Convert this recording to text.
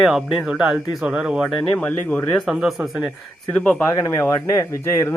அப்படின்னு சொல்லிட்டு அழுத்தி சொல்றாரு. உடனே மல்லிக்கு ஒரே சந்தோஷம், சிதுப்பை பார்க்கணுமே. உடனே விஜய் இருந்து.